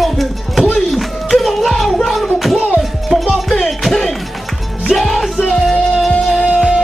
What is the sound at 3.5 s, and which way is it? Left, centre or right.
Music, centre.